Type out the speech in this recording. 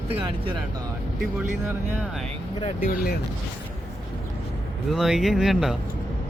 കാണിച്ചു തരാം കേട്ടോ. അടിപൊളി എന്ന് പറഞ്ഞാൽ ഭയങ്കര അടിപൊളിയാണ്. ഇത് നോക്കിയേ, ഇത് കണ്ടോ?